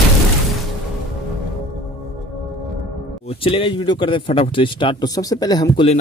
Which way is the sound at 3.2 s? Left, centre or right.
Left.